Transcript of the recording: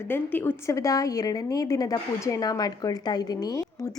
ವರ್ಧಂತಿ ಉತ್ಸವದ ಎರಡನೇ ದಿನದ ಪೂಜೆನ ಮಾಡ್ಕೊಳ್ತಾ ಇದ್ದೀನಿ. ಮೊದಲು.